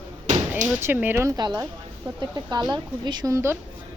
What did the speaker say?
এই হচ্ছে maroon colour. প্রত্যেকটা কালার খুবই সুন্দর।